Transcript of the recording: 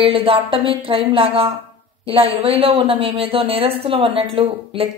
ఏళ్ళు దాటమే క్రైమ్ లాగా, ఇలా 20లో ఉన్న మేమేదో నేరస్తులం అన్నట్లు.